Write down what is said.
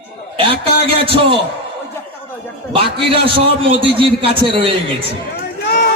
একা গেছো, বাকিরা সব মোদিজির কাছে রয়ে গেছে।